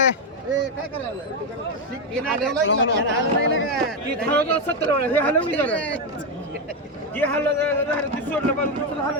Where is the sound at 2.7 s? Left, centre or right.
Left.